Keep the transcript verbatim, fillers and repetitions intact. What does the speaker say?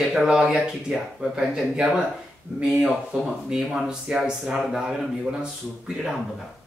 ජෙට්ටලා වගේක් හිටියා. ඔය පෙන්ෂන් ගියාම මේ ඔක්කොම මේ මිනිස්සයා ඉස්සරහට දාගෙන මේගොල්ලන් සුපිරියට හම්බ කරා.